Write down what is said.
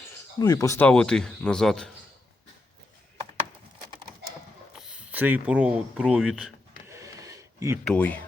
Ну і поставити назад цей провід і той.